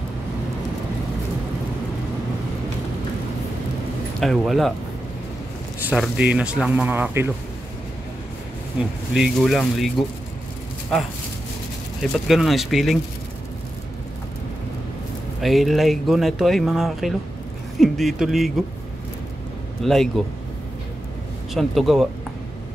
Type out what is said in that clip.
Ay wala. Sardinas lang mga kakilo. Ligo lang, ligo. Ah, ay ba't ganun ang spelling? Ay ligo na ito ay mga kakilo. Hindi ito ligo. Ligo. Saan ito gawa?